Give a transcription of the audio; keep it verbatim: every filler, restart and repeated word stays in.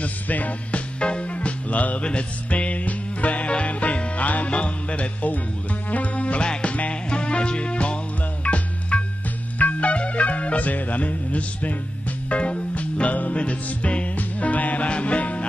A spin, loving it spin that I'm in. I'm under that old black magic called love. I said I'm in a spin, loving it spin that I'm in.